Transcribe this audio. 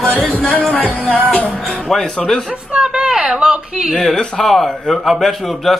But it's nothing right now. Wait, so this? It's not bad, low key. Yeah, this hard. I bet you if